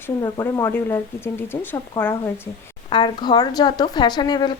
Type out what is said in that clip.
সুন্দর করে modular kitchen টিচেন সব করা হয়েছে। আর ঘর যত ফ্যাশনেবল।